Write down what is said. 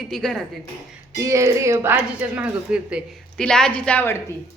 ती घरात येते. ती आजीच्याच मागं फिरते, तिला आजीच आवडती.